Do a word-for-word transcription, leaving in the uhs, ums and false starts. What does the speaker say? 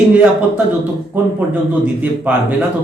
নিরাপত্তা যতক্ষণ পর্যন্ত দিতে পারবে না।